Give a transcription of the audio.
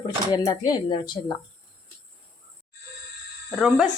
பிடிச்சது எல்லாத்துலேயும் இதில் வச்சிடலாம். ரொம்ப.